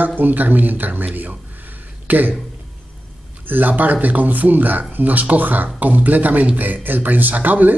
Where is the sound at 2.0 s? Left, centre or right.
Right.